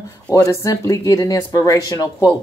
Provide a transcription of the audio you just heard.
or to simply get an inspirational quote.